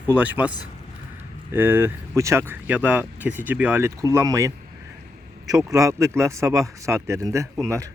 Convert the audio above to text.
Bulaşmaz. Bıçak ya da kesici bir alet kullanmayın. Çok rahatlıkla sabah saatlerinde bunlar.